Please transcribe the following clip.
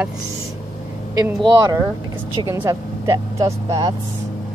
In water, because chickens have dust baths.